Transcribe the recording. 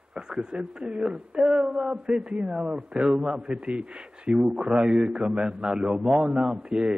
Parce que c'est toujours tellement petit, mais alors tellement petit. Si vous croyez que maintenant le monde entier